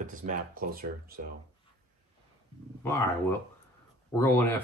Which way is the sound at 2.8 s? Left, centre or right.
Centre.